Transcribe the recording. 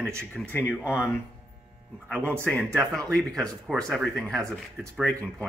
And it should continue on, I won't say indefinitely, because of course everything has its breaking point.